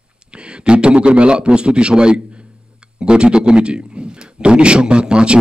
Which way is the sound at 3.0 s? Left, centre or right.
Right.